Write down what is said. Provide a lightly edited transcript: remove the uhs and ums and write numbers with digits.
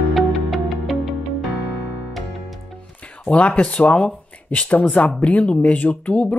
Olá pessoal, estamos abrindo o mês de outubro.